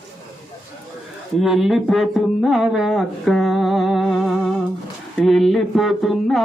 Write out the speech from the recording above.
వెళ్ళిపోతున్నావా అక్క, వెళ్ళిపోతున్నా.